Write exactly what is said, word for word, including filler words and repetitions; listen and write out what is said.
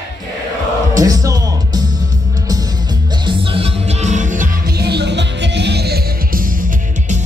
Eso. Eso nunca nadie lo va a creer.